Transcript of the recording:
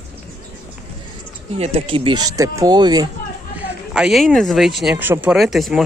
Є такі більш типові. А є й незвичні, якщо поритись, можна.